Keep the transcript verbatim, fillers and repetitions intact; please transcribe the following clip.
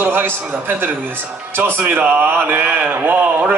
하겠습니다. 팬들을 위해서. 좋습니다. 네. 와, 오늘.